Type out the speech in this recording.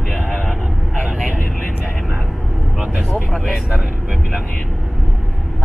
Dia Arabia Airline nggak enak. Protes ke gue, ntar gue bilangin.